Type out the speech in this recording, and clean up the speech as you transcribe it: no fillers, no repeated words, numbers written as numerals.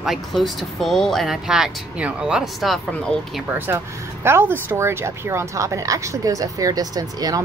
like close to full, and I packed, you know, a lot of stuff from the old camper. So I've got all the storage up here on top, and it actually goes a fair distance in on